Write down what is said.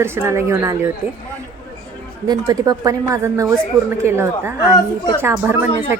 दर्शनाला घेऊन आले होते. गणपती बाप्पाने माझा नवस पूर्ण केला होता आणि त्याचे आभार मानण्यासाठी.